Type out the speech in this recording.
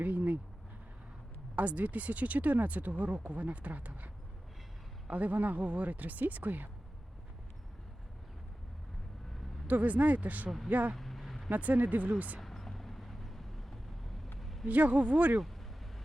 Війни. А з 2014 року вона втратила. Але вона говорить російською. То ви знаєте що? Я на це не дивлюсь. Я говорю.